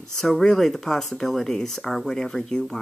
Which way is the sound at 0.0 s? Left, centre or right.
Centre.